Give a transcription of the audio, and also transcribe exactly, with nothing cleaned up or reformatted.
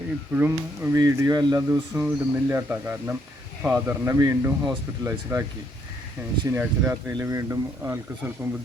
ഇപ്പോഴും വീഡിയോ എല്ലാ ദിവസവും ഇടുന്നില്ല കേട്ടോ. കാരണം ഫാദറിനെ വീണ്ടും ഹോസ്പിറ്റലൈസ്ഡ് ആക്കി. ഏഹ് ശനിയാഴ്ച രാത്രിയിൽ വീണ്ടും ആൾക്ക് സ്വല്പം.